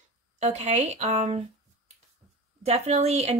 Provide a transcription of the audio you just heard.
Okay, definitely a